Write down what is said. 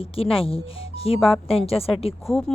की नाही ही बाब त्यांच्यासाठी खूप.